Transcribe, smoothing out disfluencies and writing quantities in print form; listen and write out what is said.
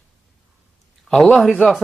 Allah rizasını.